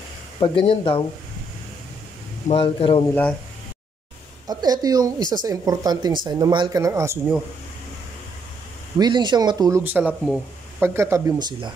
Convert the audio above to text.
Pag ganyan daw, mahal ka raw nila. At ito yung isa sa importanteng sign na mahal ka ng aso nyo. Willing siyang matulog sa lap mo pagkatabi mo sila.